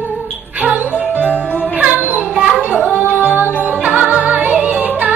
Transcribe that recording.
Hắn đã mượn tay.